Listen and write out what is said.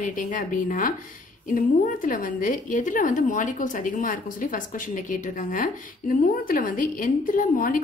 பண்ணிட்டீங்க அப்படின்னா இந்த மூணுத்துல வந்து எதில் வந்து மாலிகூல்ஸ் அதிகமாக இருக்கும் சொல்லி ஃபர்ஸ்ட் கொஸ்டினில் கேட்டிருக்காங்க. இந்த மூணுத்துல வந்து எதில்.